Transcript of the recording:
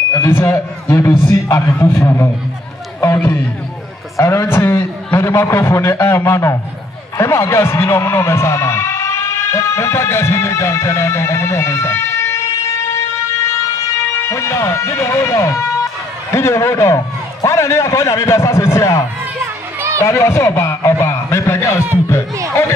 Ɛfiri sɛ yɛbɛsi afe foforɔ mu. Okay, ɛno nti mede microphone no ɛrema no. Ɛma girls bi na ɔmo ne ɔmo ɛsa anaa? Memfa girls bi mmɛgya nkyɛn na ɔmo ne ɔmo nsa. Mo nyinaa, DJ, hold on. DJ, hold on. Wɔn na ne akɔ Nyame bɛsa sisi a. Dabi, ɔsɛ ɔbaa, mepɛ girls two pɛ. Okay.